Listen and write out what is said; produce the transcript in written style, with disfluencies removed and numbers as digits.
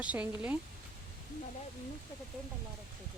പക്ഷേങ്കിൽ ഇന്നലെ ഇന്ന് ഉച്ചക്കത്തെ ഉണ്ടല്ലോ.